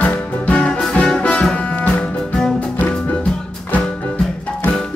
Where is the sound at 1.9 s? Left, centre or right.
Centre.